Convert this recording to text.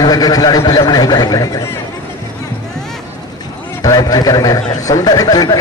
के खिलाड़ी विलंब नहीं करेंगे। ड्राइव किकर में सुंदर किक।